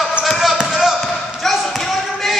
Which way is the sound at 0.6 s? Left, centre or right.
Centre.